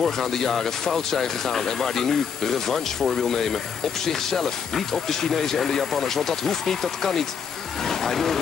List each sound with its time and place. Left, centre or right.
0.0 s speech: centre